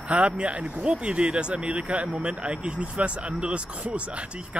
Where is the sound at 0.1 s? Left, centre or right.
Right.